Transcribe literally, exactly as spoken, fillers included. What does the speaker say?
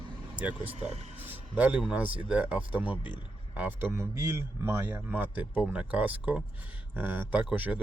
Якось так. Далі у нас йде автомобіль. Автомобіль має мати повне каско. Е, Також я